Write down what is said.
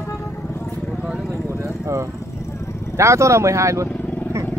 Ờ. Chào cho là 12 luôn.